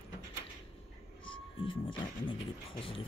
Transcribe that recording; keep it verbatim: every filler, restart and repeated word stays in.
So even without the negative positive.